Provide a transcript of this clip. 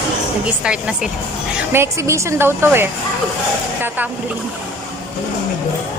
Nag-start na sila. May exhibition daw to eh. Tatumbling.